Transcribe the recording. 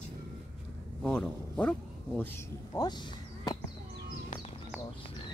ゴロゴロ、ゴシゴシ。ゴシ。